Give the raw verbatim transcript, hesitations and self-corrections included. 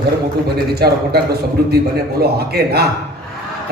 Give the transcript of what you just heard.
ઘર મોટું બને, વિચારો મોટા કરો, સમૃદ્ધિ બને. બોલો, હા કે ના?